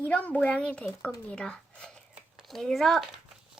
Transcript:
이런 모양이 될 겁니다. 여기서.